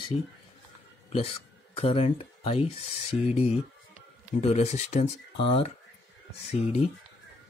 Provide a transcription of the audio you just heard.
Plus current ICD into resistance RCD.